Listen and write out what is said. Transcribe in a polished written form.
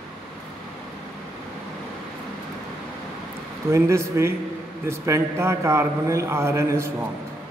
So in this way, this pentacarbonyl iron is formed.